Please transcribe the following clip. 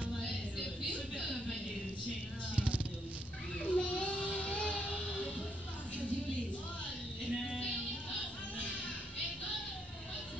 Você viu, Super cavalheiro, gente. Depois passa, viu, Liz? Olha. Não. É igual.